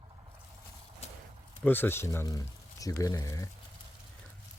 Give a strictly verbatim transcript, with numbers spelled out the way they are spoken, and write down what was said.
버섯이 난 주변에.